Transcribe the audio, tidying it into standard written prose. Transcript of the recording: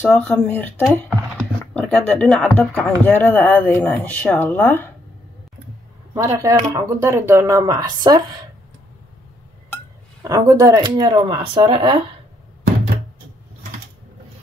Soo khamiirtay. Marka hadda dhinaca dabka canjeerada aadaynaa insha Allah. Maraqeen waxaan ku dari doonaa macsar. Waxaan ku daray in yaroo macsaro ah.